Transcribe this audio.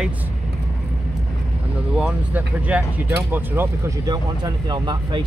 And the ones that project, you don't butter up because you don't want anything on that face.